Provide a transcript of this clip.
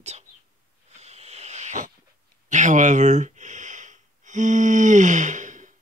However,